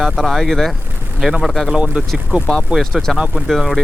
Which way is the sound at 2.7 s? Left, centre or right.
Right.